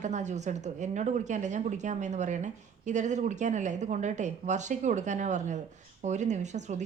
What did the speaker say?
പെട്ടെന്ന് ആ ജ്യൂസ് എടുത്തു. എന്നോട് കുടിക്കാനല്ല, ഞാൻ കുടിക്കാമെന്ന് പറയണേ. ഇതെടുത്തിട്ട് കുടിക്കാനല്ല, ഇത് കൊണ്ടുപോയിട്ടേ വർഷയ്ക്ക് കൊടുക്കാനാണ് പറഞ്ഞത്. ഒരു നിമിഷം ശ്രുതി.